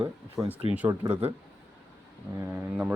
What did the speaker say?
Screenshot എടുത്ത് നമ്മൾ.